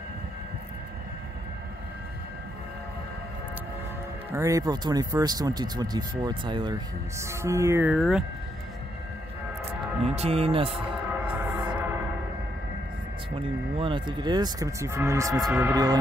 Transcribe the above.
All right, April 21st, 2024, Tyler Hughes here. 1921, I think it is. Coming to you from Ladysmith with a video.